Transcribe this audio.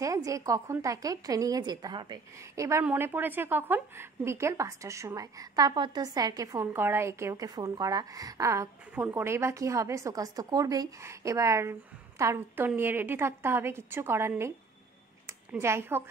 যে কখন তাকে ট্রেনিংয়ে যেতে হবে। এবার মনে পড়েছে কখন? বিকেল 5টার সময়। তারপর তো স্যারকে ফোন করা, একে ওকে ফোন করা, ফোন করেই বা কী হবে, শোকজ তো করবেই। এবার তার উত্তর নিয়ে রেডি থাকতে হবে, কিচ্ছু করার নেই। যাই হোক।